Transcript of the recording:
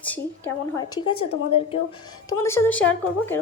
কেমন হয়, ঠিক আছে? তোমাদের সাথে শেয়ার করবো।